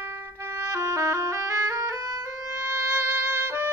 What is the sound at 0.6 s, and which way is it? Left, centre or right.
Music, right.